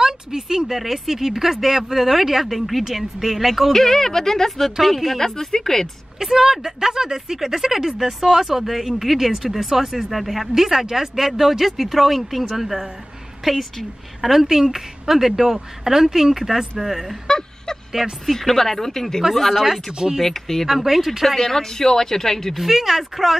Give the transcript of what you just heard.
Won't be seeing the recipe because they already have the ingredients there. Like all the Yeah, but then that's the thing. That's the secret. It's not, that's not the secret. The secret is the sauce or the ingredients to the sauces that they have. These are just, they'll just be throwing things on the pastry. I don't think, on the dough. I don't think that's the, they have secret. No, but I don't think they will allow you to go back there. I'm going to try. Because they're not sure what you're trying to do. Fingers crossed.